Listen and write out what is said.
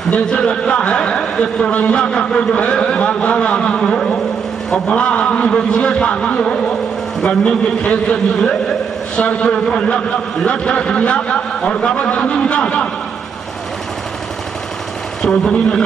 जैसे लगता है कि तोरैया का कोई जो है मालदार आदमी हो और बड़ा आदमी हो, सेठ आदमी हो, गन्ने के खेत से निकले, सर के ऊपर लठ रख दिया और कहा जल्दी निकाल। चौधरी ने।